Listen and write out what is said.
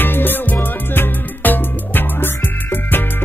In your water.